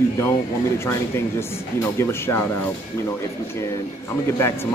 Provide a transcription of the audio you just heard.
You don't want me to try anything, just, you know, give a shout out, you know, if you can. I'm gonna get back to my